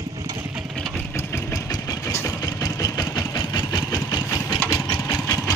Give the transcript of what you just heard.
(no speech)